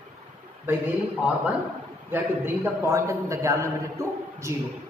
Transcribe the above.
By varying R1, we have to bring the pointer in the galvanometer to 0.